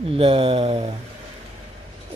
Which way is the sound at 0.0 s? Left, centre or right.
Right.